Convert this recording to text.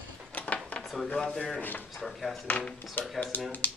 So we go out there and start casting in, start casting in.